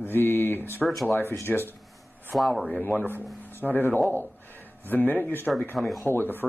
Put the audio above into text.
The spiritual life is just flowery and wonderful. It's not it at all. The minute you start becoming holy, the first